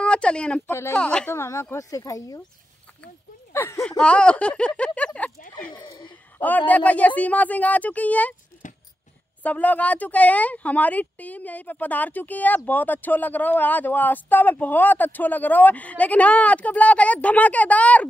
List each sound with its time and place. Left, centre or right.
0.0 s speech: centre
0.7 s speech: left
0.9 s speech: centre
1.3 s speech: left
3.5 s speech: left
4.0 s speech: centre
5.7 s speech: left
6.3 s speech: left
9.4 s speech: left